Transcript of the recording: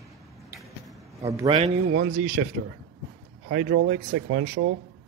Our brand new 1Z shifter, hydraulic sequential.